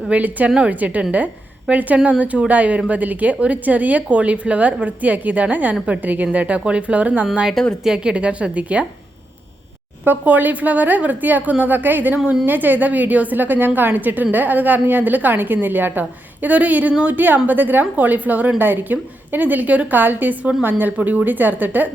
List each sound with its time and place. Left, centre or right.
0.1 s a woman's voice: right
10.0 s a woman's voice: right
17.2 s a woman's voice: right